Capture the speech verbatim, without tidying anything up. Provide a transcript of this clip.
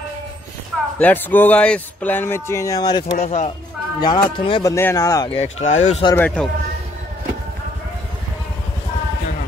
Let's go guys, plan में change है हमारे, थोड़ा सा जाना उत्थे नूं, बंदे नाल आ गए एक्स्ट्रा। आयो सर बैठो।